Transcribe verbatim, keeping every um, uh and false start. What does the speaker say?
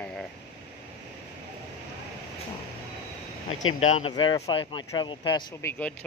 I came down to verify if my travel pass will be good.